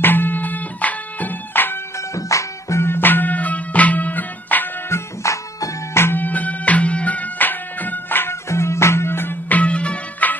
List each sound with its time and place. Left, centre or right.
0.0 s music: left
2.1 s music: left
2.8 s music: left
4.8 s music: left
5.9 s music: left
6.2 s music: left
8.5 s music: left